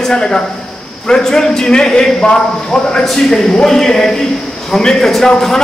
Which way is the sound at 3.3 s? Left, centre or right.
Centre.